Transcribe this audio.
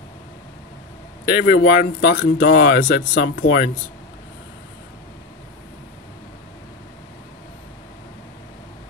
Everyone fucking dies at some point.